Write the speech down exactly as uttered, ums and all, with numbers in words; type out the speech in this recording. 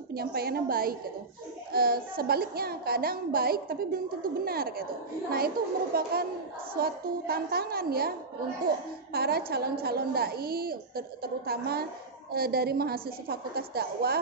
Penyampaiannya baik gitu. E, sebaliknya kadang baik tapi belum tentu benar gitu. Nah, itu merupakan suatu tantangan ya untuk para calon-calon dai, ter- terutama e, dari mahasiswa Fakultas Dakwah.